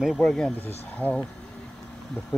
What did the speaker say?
Neighbor again, this is how the